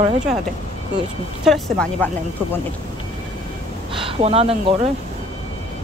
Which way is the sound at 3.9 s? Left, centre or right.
Centre.